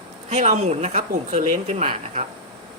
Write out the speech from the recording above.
ให้เราหมุนนะครับ ปุ่ม current ขึ้นมานะครับ